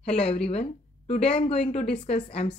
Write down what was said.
Hello everyone. Today I am going to discuss